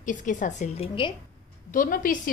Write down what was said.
इसके साथ सिल देंगे। दोनों पीस।